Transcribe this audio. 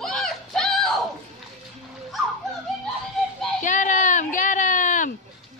Get him! Get him!